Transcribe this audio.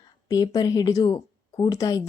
Paper ಹಿಡಿದು ಕೂಡ್ತಾ ಇದ್ದ.